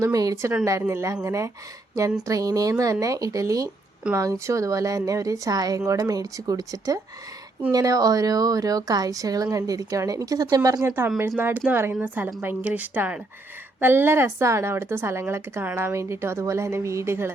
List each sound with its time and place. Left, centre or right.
0.0 s a woman's voice: right
0.6 s a woman's voice: right
10.8 s a woman's voice: right
11.9 s a woman's voice: right